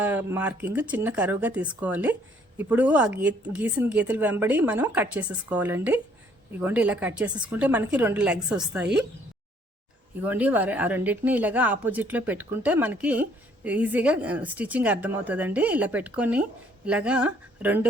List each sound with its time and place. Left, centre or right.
0.0 s a woman's voice: centre
10.2 s a woman's voice: centre